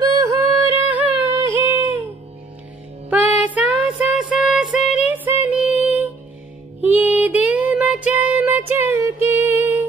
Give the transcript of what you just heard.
हो रहा है। प सा सा सा रे सनी, ये दिल मचल मचल के।